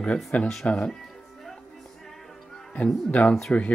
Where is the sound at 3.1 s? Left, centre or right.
Left.